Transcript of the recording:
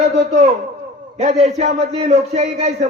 होतो. या देशामधली लोकशाही काही.